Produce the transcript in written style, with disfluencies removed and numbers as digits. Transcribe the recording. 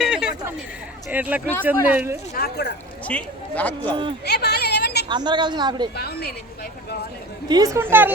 ఎట్లా కూర్చుంది? అందరు కలిసి నాకు తీసుకుంటారు.